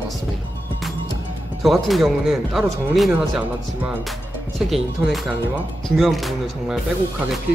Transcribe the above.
같습니다. 저 같은 경우는 따로 정리는 하지 않았지만 책의 인터넷 강의와 중요한 부분을 정말 빼곡하게.